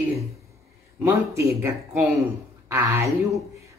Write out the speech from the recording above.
Manteiga com alho.